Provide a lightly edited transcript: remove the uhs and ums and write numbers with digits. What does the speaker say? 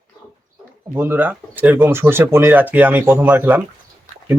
বন্ধুরা, এরকম সর্ষে পনির আজকে আমি প্রথমবার খেলাম।